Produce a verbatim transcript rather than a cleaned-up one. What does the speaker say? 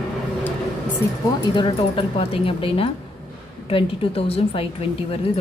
இப்போ இதோட டோட்டல் பார்த்தீங்க அப்படின்னா twenty two thousand five twenty வருது.